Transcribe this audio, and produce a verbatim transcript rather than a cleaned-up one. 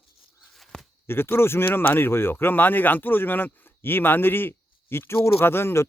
이렇게 뚫어주면은 마늘이 보여요. 그럼 만약에 안 뚫어주면은 이 마늘이 이쪽으로 가든.